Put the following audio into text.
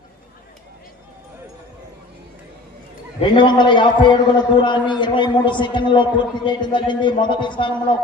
250 అడుగుల దూరాన్ని 23 సెకండ్లలో పూర్తి చేయడం జరిగింది. మొదటి స్థానంలో.